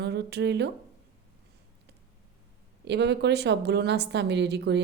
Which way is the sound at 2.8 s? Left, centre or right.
Right.